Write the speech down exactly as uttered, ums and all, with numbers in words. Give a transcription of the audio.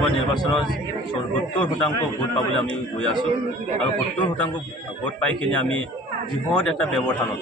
নিৰ্বাচনত সত্তৰ শতাংশ ভোট পাবলৈ আমি গৈ আছোঁ আৰু সত্তৰ শতাংশ ভোট পাই কিনে আমি বৃহৎ এটা ব্যৱধানত।